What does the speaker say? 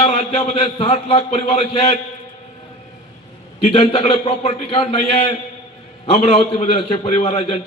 राज्यामध्ये 60 लाख परिवार असे आहेत की ज्यांच्याकडे प्रॉपर्टी कार्ड नाही आहे. अमरावतीमध्ये असे परिवार आहेत ज्यांच्या.